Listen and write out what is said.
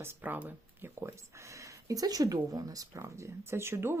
Справи якоїсь. І це чудово насправді. Це чудово.